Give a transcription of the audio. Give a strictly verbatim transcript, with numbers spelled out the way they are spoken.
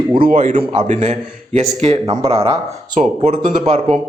உருவாயிடும் அப்படின்னு SK நம்புறாரா. So பொறுத்திருந்து பார்ப்போம்.